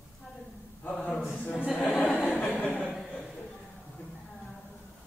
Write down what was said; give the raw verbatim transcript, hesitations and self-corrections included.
春。は春。すみません。